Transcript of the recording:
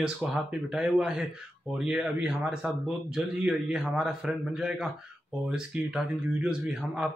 इसको हाथ पे बिठाया हुआ है और ये अभी हमारे साथ बहुत जल्द ही ये हमारा फ्रेंड बन जाएगा और इसकी टॉकिंग की वीडियोस भी हम आप।